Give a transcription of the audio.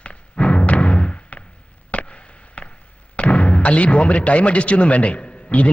അല്ല, ഈ ബോംബിന് time adjust ഒന്നും വേണ്ടേ? ഇതിന്.